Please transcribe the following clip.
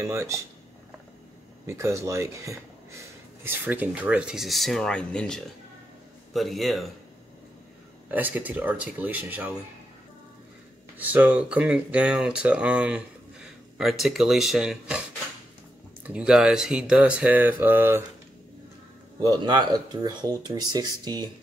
Much because, like, he's freaking Dryft. He's a samurai ninja. But yeah, let's get to the articulation, shall we? So coming down to articulation, you guys, he does have well, not a whole 360.